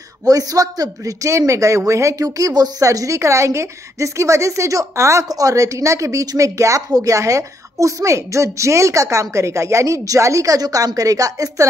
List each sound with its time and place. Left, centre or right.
0.2 s a woman's voice: right
5.3 s a woman's voice: right